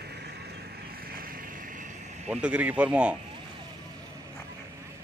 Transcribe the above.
1 2 గిరికి ఫర్మో.